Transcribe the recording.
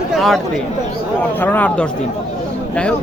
8 দিন, ধারণা 8-10 দিন। যাই হোক।